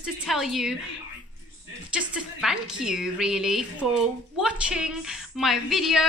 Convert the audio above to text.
To tell you, just to thank you really for watching my video.